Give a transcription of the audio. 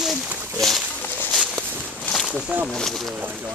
Yeah. The salamanders would really like going.